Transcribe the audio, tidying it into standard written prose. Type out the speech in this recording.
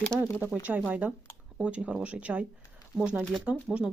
Питают вот такой чай Вайда. Очень хороший чай. Можно деткам, можно.